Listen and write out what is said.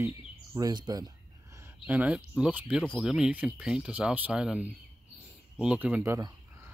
Raised bed. And it looks beautiful. I mean, you can paint this outside and it will look even better.